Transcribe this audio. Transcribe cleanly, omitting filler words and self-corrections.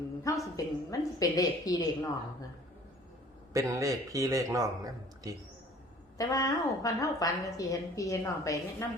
เฮาสิเป็นมันสิเป็นเลขพี่เลขน้องค่ะ เป็นเลขพี่เลขน้องนำติ แต่ว่าเฮาคันเฮาฝันจังซี่เห็นพี่เห็นน้องไปนำ